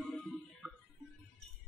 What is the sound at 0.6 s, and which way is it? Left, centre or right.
Music, centre.